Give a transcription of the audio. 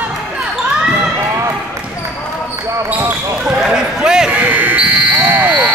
He's quick.